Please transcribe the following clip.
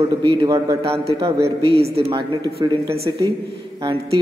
To B divided by tan theta, where B is the magnetic field intensity and